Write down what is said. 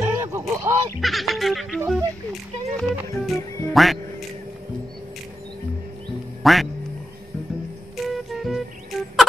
Guguot.